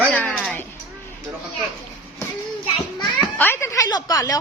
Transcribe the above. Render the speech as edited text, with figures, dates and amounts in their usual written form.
ใช่ เดี๋ยวเราคัตเตอร์ ใหญ่มาก เอ้ยจันไทยหลบก่อนเร็ว